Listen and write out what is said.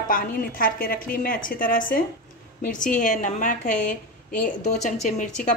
पानी निथार के रख ली मैं अच्छी तरह से। मिर्ची है, नमक है, 2 चमचे मिर्ची का।